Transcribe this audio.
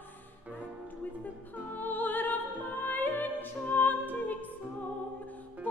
And with the power of my enchanting song.